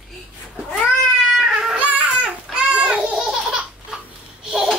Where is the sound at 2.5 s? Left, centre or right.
Right.